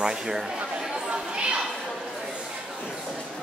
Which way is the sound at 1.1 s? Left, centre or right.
Right.